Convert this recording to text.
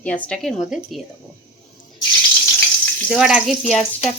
পেঁয়াজটাকে এর মধ্যে দিয়ে দেবো। দেওয়ার আগে পেঁয়াজটা।